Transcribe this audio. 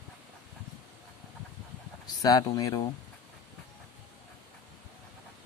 7 ઉમેરો.